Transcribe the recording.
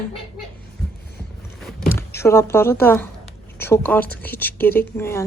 Çorapları da çok artık hiç gerekmiyor yani.